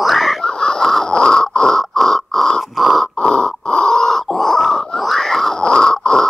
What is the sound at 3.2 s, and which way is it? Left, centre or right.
Grunt, centre.